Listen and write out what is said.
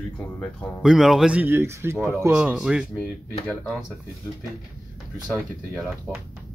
Celui qu'on veut mettre en. Oui, mais alors vas-y, explique Bon, alors pourquoi. Oui. Ici, si je mets p égale 1, ça fait 2p plus 1 qui est égal à 3.